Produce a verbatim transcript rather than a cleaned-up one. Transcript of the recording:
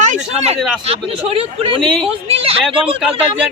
সামাজিক রাজনীতি আপনি শরীয়তপুরে উনি খোঁজ নিলে আপনি বলতে বেগম খালেদা জিয়া।